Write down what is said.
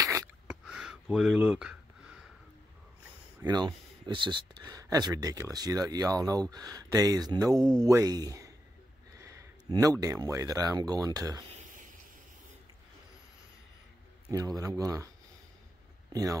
The way they look. You know, it's just, that's ridiculous. You know, y'all know there is no way, no damn way that I'm going to, you know, that I'm going to, you know,